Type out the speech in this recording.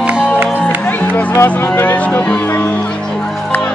Развазана каничка.